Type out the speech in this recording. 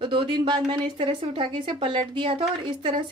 तो 2 दिन बाद मैंने इस तरह से उठा के इसे पलट दिया था और इस तरह से।